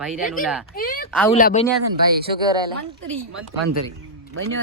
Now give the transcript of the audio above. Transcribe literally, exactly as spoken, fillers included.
ભાઈ ઓલા આ ઓલા બન્યા છે ને ભાઈ, શું કહેવાય? મંત્રી. મંત્રી બન્યો.